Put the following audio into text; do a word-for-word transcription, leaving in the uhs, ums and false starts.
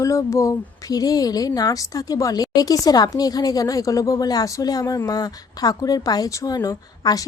একলব্য ফিরে এলে নার্স তাকে বলে, এ কি স্যার, আপনি এখানে কেন? একলব্য বলে, আসলে আমার মা ঠাকুরের পায়ে ছোঁয়ানো। আশি।